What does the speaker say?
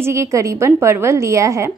के करीबन परवल लिया है।